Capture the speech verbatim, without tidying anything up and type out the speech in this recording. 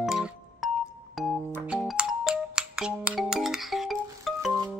(no speech)